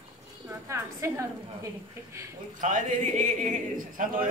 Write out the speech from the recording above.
মাথা আসছে না। ওই খাওয়াই দিয়ে শান্ত।